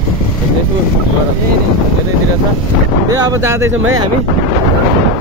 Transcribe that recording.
हेर्दैछु यतैतिर छ। त्यही अब जाँदैछौँ है हामी।